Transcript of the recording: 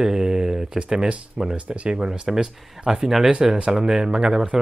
Que este mes, bueno, este mes a finales en el Salón del Manga de Barcelona.